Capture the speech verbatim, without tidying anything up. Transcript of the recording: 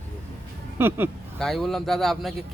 তাই বললাম, দাদা আপনাকে।